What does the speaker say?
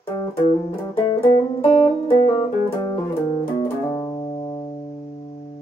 (no speech)